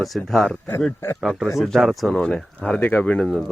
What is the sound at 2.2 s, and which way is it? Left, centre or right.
Speech, centre.